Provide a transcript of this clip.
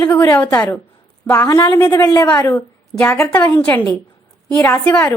గురవుతారు. వాహనాల మీద వెళ్లేవారు జాగ్రత్త వహించండి. ఈ రాశివారు.